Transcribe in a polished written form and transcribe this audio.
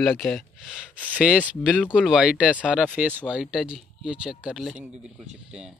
है। फेस बिल्कुल वाइट है, सारा फेस वाइट है जी, ये चेक कर ले। सींग भी बिल्कुल चिपटे हैं।